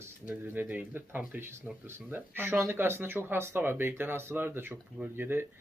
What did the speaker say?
Nedir ne değildir tam teşhis noktasında. Şu anlık aslında çok hasta var. Bekleyen hastalar da çok bu bölgede.